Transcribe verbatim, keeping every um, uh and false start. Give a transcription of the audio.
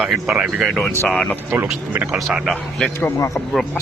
Para ibigay doon sa natutulog sa tabi ng kalsada. Let's go, mga kabro.